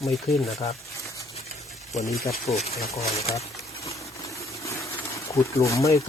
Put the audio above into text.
ไม่ขึ้นนะครับ วันนี้จะปลูกมะละกอนะครับ ขุดหลุมไม่